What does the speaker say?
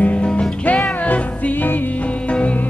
Kerosene.